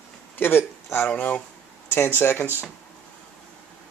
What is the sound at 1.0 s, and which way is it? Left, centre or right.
Speech, left.